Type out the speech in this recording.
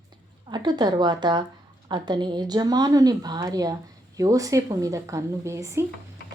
అటు తర్వాత అతని యజమానుని భార్య యోసేపు మీద కన్ను వేసి.